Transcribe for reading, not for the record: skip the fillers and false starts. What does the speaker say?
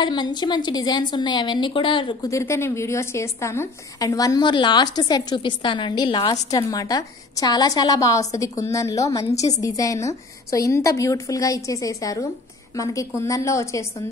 మంచి మంచి డిజైన్స్ ఉన్నాయి, అవన్నీ కూడా కుదిరితే నేను వీడియోస్ చేస్తాను. And one more last set చూపిస్తానండి, లాస్ట్ అన్నమాట. చాలా చాలా బాగా వస్తుంది కుందన్లో, మంచి డిజైన్. సో ఇంత బ్యూటిఫుల్ గా ఇచ్చేసేసారు, మనకి కుందన్లో వచ్చేస్తుంది.